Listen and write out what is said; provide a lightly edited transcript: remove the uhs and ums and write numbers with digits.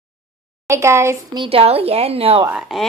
Hey guys, me Dolly and Noah.